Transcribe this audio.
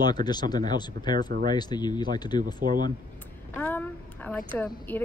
Luck or just something that helps you prepare for a race that you like to do before one? I like to eat.